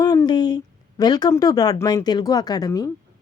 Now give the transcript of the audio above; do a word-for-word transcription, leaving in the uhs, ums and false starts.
అండి, welcome to Broad Mind Telugu Academy.